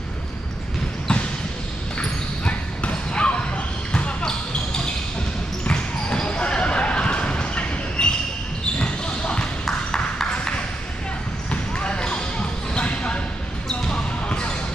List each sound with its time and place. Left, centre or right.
2.0 s basketball bounce: left
5.7 s basketball bounce: centre
9.7 s ping: centre
11.8 s basketball bounce: left